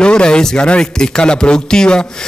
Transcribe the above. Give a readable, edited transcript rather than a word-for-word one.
Logra es ganar escala productiva.